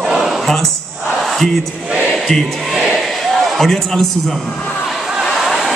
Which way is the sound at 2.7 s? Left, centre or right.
Centre.